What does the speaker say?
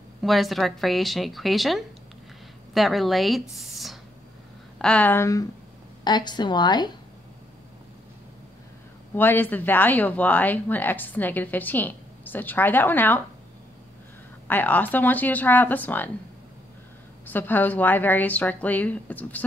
What is the direct variation equation that relates x and y? What is the value of y when x is negative 15? So try that one out. I also want you to try out this one. Suppose y varies directly.